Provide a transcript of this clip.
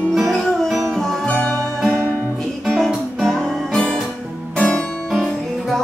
เหลือเวลา อีกตั้งนาน ให้เรา